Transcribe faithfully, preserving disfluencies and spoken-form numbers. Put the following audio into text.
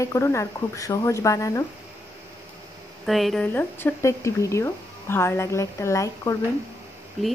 করুন, আর খুব সহজ বানানো। তো এই রইল ছোট্ট একটি ভিডিও, ভালো লাগলে একটা লাইক করবেন প্লিজ।